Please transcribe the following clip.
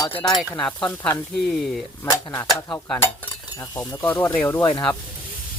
เราจะได้ขนาดท่อนพันธุ์ที่มันขนาดเท่าๆกันนะครับผมแล้วก็รวดเร็วด้วยนะครับ